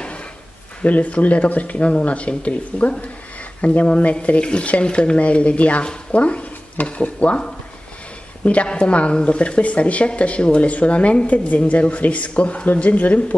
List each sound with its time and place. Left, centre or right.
0.8 s speech: left
8.6 s speech: left